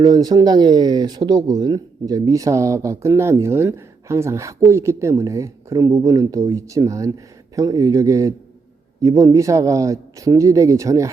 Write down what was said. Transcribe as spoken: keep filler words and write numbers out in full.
물론 성당의 소독은 이제 미사가 끝나면 항상 하고 있기 때문에 그런 부분은 또 있지만 평, 이렇게 이번 미사가 중지되기 전에.